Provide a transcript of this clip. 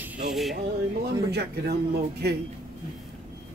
Oh, I'm a lumberjack and I'm okay.